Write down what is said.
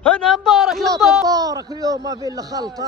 هنا مبارك مبارك اليوم ما في الا خلطه.